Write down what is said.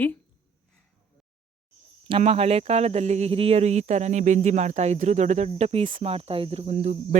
ನಮ್ಮ ಹಳೆ ಕಾಲದಲ್ಲಿ ಹಿರಿಯರು ಈ ಥರನೇ ಬೆಂದಿ ಮಾಡ್ತಾಯಿದ್ರು, ದೊಡ್ಡ ದೊಡ್ಡ ಪೀಸ್ ಮಾಡ್ತಾಯಿದ್ರು. ಒಂದು.